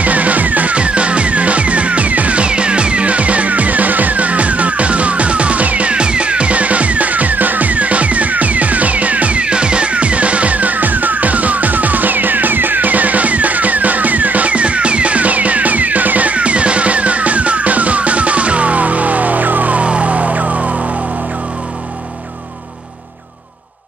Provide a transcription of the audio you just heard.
(no speech)